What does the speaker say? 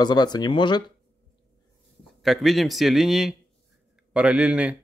Образоваться не может. Как видим, все линии параллельны.